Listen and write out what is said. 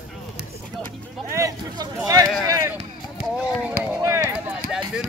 Hey, oh, that middle.